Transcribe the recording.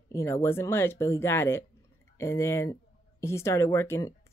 You know, it wasn't much, but he got it. And then he started working.